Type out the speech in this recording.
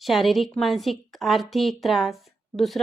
शारीरिक, मानसिक, आर्थिक त्रास. दुसरं.